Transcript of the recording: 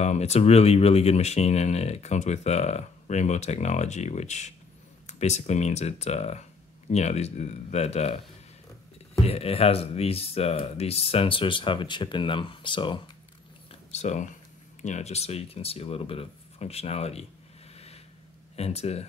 It's a really, really good machine, and it comes with Rainbow technology, which basically means it, you know, it has these sensors have a chip in them. So you know, just so you can see a little bit of functionality and to